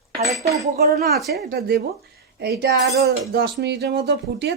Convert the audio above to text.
আরেকটা উপকরণও আছে, এটা দেবো। এইটা আরও 10 মিনিটের মতো ফুটিয়ে।